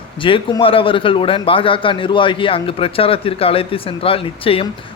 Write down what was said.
ஜெயக்குமார் அவர்களுடன் பாஜக நிர்வாகி அங்கு பிரச்சாரத்திற்கு அழைத்து சென்றால் நிச்சயம்.